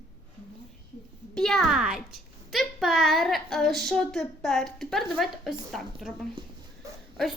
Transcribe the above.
П'ять. Тепер, що тепер? Тепер давайте ось так зробимо. Ось.